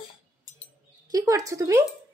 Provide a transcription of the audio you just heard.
কি করছো তুমি?